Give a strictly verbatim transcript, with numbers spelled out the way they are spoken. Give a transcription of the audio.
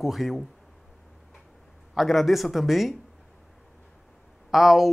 Correu. Agradeça também ao